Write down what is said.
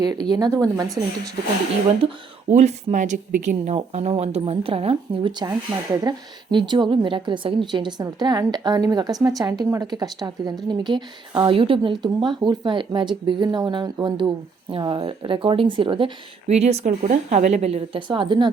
ಏನಾದರೂ ಒಂದು ಮನಸ್ಸಲ್ಲಿ ಇಂಟೆನ್ಷನ್ ಇಟ್ಕೊಂಡು ಈ ಒಂದು wolf magic begin now ಅನ್ನೋ ಒಂದು ಮಂತ್ರನ ನೀವು ಚಾಂಟ್ ಮಾಡ್ತಾಯಿದ್ರೆ ನಿಜವಾಗ್ಲೂ ಮಿರಾಕ್ಯುಲಸ್ ಆಗಿ ನೀವು ಚೇಂಜಸ್ನ ನೋಡ್ತೀರಾ. ಆ್ಯಂಡ್ ನಿಮಗೆ ಅಕಸ್ಮಾತ್ ಚಾಂಟಿಂಗ್ ಮಾಡೋಕ್ಕೆ ಕಷ್ಟ ಆಗ್ತಿದೆ ಅಂದರೆ ನಿಮಗೆ ಯೂಟ್ಯೂಬ್ನಲ್ಲಿ ತುಂಬ wolf magic begin now ಅನ್ನೋ ಒಂದು ರೆಕಾರ್ಡಿಂಗ್ಸ್ ಇರೋದೇ ವೀಡಿಯೋಸ್ಗಳು ಕೂಡ ಅವೈಲೇಬಲ್ ಇರುತ್ತೆ. ಸೊ ಅದನ್ನು.